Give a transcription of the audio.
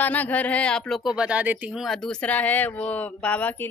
पुराना घर है, आप लोग को बता देती हूँ, और दूसरा है वो बाबा के।